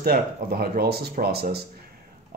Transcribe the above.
Step of the hydrolysis process.